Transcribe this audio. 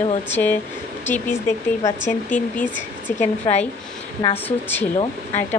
হচ্ছে 3 পিস দেখতেই পাচ্ছেন, 3 piece chicken fry নাসুর ছিল, আর একটা।